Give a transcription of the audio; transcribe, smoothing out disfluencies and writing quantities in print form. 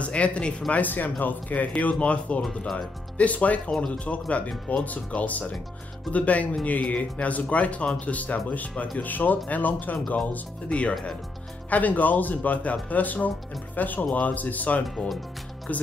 It's Anthony from ACM Healthcare here with my thought of the day. This week I wanted to talk about the importance of goal setting. With it being the new year, now is a great time to establish both your short and long-term goals for the year ahead. Having goals in both our personal and professional lives is so important because